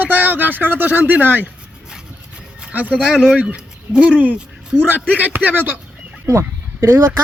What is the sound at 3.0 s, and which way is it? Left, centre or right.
Speech, centre.